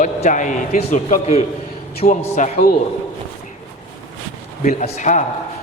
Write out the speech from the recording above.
วใจที่สุดก็คือช่วงซะฮูร บิลอัสฮาร์